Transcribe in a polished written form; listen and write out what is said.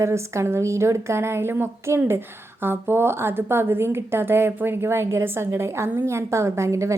റിസ്ക്കാണ്, വീഡിയോ എടുക്കാനായാലും ഒക്കെ ഉണ്ട്. അപ്പോൾ അത് പകുതിയും കിട്ടാതായപ്പോൾ എനിക്ക് ഭയങ്കര സങ്കടമായി. അന്ന് ഞാൻ പവർ ബാങ്കിന്റെ വില.